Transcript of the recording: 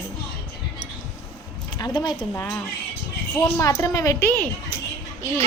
అర్థమవుతుందా? ఫోన్ మాత్రమే పెట్టి ఈ.